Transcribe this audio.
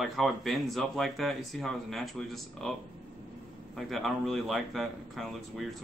Like how it bends up like that. You see how it's naturally just up like that? I don't really like that. It kind of looks weird to